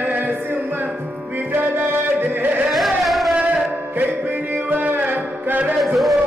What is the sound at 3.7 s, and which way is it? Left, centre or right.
Music, right.